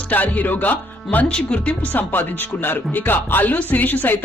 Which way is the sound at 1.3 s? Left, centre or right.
Centre.